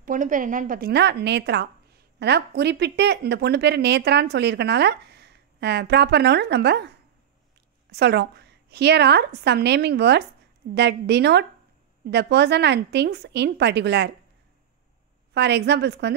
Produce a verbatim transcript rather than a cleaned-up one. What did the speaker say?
பொண்ணு பேர் என்னன்னு பார்த்தீங்கன்னா நேத்ரா. அதாவது குறிப்பிட்டு இந்த பொண்ணு பேர் நேத்ரான்னு சொல்லியிருக்கனால ப்ராப்பர் நவுன் நம்ம சொல்கிறோம். Here are some naming words that denote the person and things in particular. For எக்ஸாம்பிள்ஸ்க்கு வந்து.